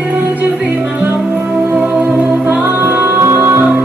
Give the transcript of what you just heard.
Would you be my lover?